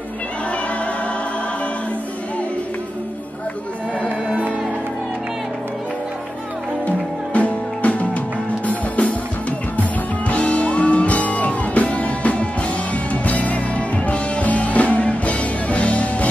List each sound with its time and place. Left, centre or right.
7.3 s music: left